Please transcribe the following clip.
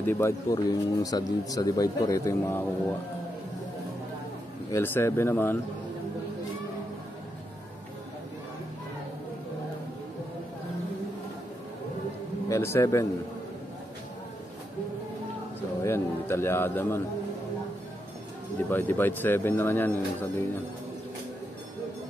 Divide 4, yung sa divide 4, ito yung makakukuha. L7 naman. L7. So ayan, detalyada man. Divide 7 naman yan, yung sabi niya.